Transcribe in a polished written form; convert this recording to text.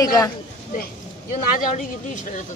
这个。对，就拿这样绿绿色的。